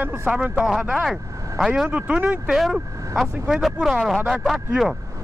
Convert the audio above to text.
Não sabe onde tá o radar? Aí anda o túnel inteiro a 50 por hora. O radar tá aqui, ó.